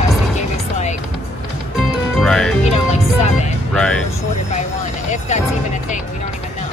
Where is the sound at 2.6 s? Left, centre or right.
Left.